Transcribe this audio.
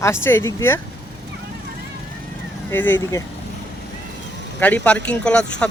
আসছে এই দিক দিয়ে, এই যে এইদিকে গাড়ি পার্কিং করা সব।